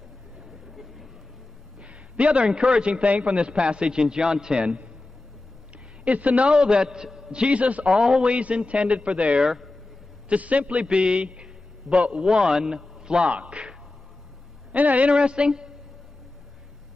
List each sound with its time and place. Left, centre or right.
0.5 s vehicle: centre
1.8 s a man's voice: right
4.6 s a man's voice: right
6.0 s speech: right
6.5 s a man's voice: right
7.9 s a man's voice: centre
8.3 s speech: right
9.4 s speech: centre
10.2 s a man's voice: right
14.7 s a man's voice: right
15.0 s a man's voice: right